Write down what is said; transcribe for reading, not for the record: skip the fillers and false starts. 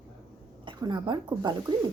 এখন আবার খুব ভালো করে।